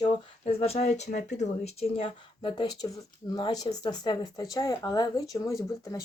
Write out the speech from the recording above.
Що, незважаючи на підвищення, на те, що наче за все вистачає, але ви чомусь будете на